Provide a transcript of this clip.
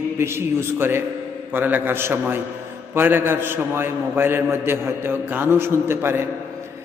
বেশি ইউজ করে পড়ালেখার সময়। পড়ালেখার সময় মোবাইলের মধ্যে হয়তো গানও শুনতে পারে।